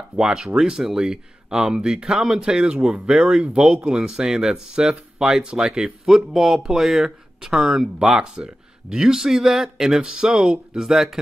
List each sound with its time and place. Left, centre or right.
0.1 s speech: centre
3.4 s speech: right; by 11.1 s centre